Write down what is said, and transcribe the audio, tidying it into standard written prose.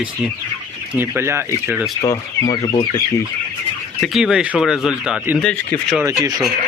Ніпеля, і через то може був такий вийшов результат. Індички вчора ті, що